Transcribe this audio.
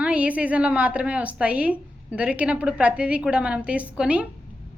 ఈ సీజన్లో మాత్రమే వస్తాయి. దొరికినప్పుడు ప్రతిదీ కూడా మనం తీసుకొని.